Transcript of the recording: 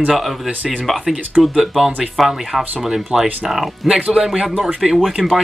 Out over this season, but I think it's good that Barnsley finally have someone in place now. Next up then, we had Norwich beating Wycombe by